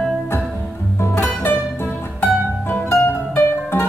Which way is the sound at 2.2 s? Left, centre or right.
Left.